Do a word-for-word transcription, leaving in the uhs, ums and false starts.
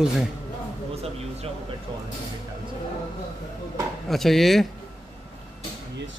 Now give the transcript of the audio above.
हैं। वो सब यूज्ड है, वो पेट्रोल है मेरे ख्याल से। अच्छा, ये ये।